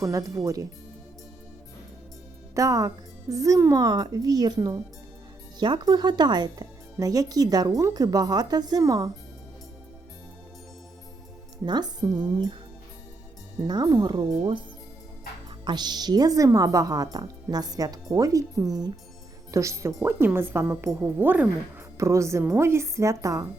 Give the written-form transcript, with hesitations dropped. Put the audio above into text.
На дворі? Так, зима, вірно. Як ви гадаєте, на які дарунки багата зима? На сніг, на мороз. А ще зима багата на святкові дні. Тож сьогодні ми з вами поговоримо про зимові свята.